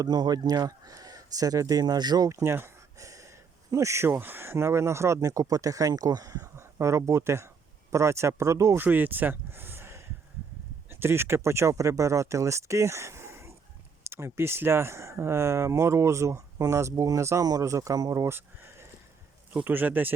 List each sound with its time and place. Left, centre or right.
0.0 s speech: right
2.4 s a sound: right
3.7 s speech: right
8.8 s speech: right